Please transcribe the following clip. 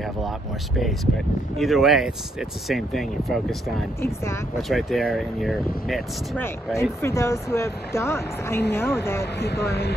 Have a lot more space. But either way, it's the same thing. You're focused on what's right there in your midst. Right. And for those who have dogs, I know that people are in